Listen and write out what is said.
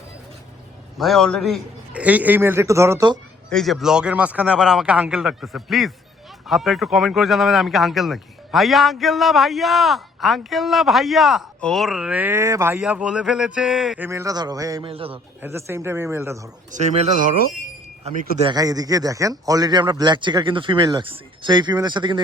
ভাই অলরেডি এই মেলটা একটু ধরো তো। এই যে ব্লগের মাঝখানে আবার আমাকে আঙ্কেল ডাকতেছে, প্লিজ আপনারা একটু কমেন্ট করে জানাবেন আমি কি আঙ্কেল নাকি? ভাইয়া আঙ্কেল না, ভাইয়া আঙ্কেল না, ভাইয়া। ও রে ভাইয়া বলে ফেলেছে। এই মেলটা ধরো ভাইয়া, এই মেলটা ধরো, এট the same time এই মেলটা ধরো। সেই মেলটা ধরো, আমি একটু দেখাই এদিকে দেখেন। অলরেডি আমরা ব্ল্যাক চেকার কিন্তু ফিমেল রাখছি, সেই ফিমেলের সাথে কিন্তু।